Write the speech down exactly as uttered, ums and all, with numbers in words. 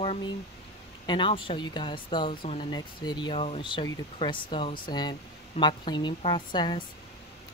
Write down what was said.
For me. And I'll show you guys those on the next video and show you the crystals and my cleaning process.